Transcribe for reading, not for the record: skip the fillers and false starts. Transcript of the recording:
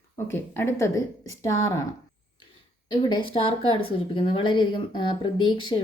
Okay, അടുത്തത് സ്റ്റാറാണ്. ഇവിടെ star card സൂചിപ്പിക്കുന്നത് വളരെയധികം പ്രതീക്ഷ.